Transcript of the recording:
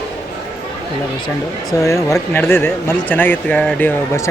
ಎಲ್ಲ bus stand. So ಏನೋ work ನಡೆದಿದೆ. ಮೊದಲು ಚೆನ್ನಾಗಿತ್ತು ಗಾಡಿ ಬಸ್.